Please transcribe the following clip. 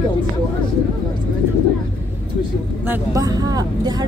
Nagbaha.